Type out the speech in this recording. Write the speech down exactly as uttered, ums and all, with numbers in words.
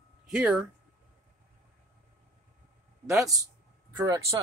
Here, that's correct size.